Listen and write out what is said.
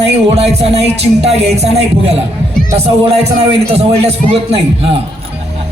नाही, ओढायचा नाही, चिमटा घ्यायचा नाही फुग्याला. तसा ओढायचा नाही वहिनी, तसा ओढल्यास फुगत नाही. हा.